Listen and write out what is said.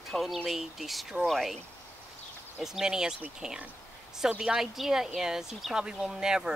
Totally destroy as many as we can. So the idea is you probably will never